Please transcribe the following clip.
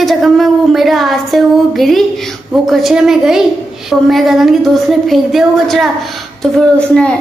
चक्कर में वो मेरे हाथ से वो गिरी, वो कचरे में गई। तो मेरे कज़न के दोस्त ने फेंक दिया वो कचरा, तो फिर उसने।